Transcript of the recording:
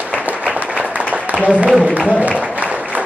Klaus Röhrig, Gitarre.